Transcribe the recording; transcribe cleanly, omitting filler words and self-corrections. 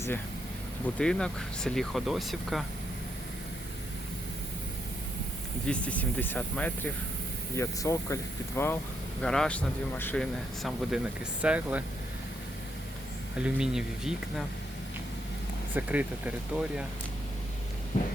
Будинок в селі Ходосівка. 270 метрів, є цоколь, підвал, гараж на дві машини, сам будинок із цегли, алюмінієві вікна, закрита територія.